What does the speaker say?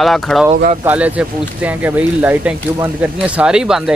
काला खड़ा होगा, काले से पूछते हैं कि भाई लाइटें क्यों बंद कर दी हैं, सारी बंद है।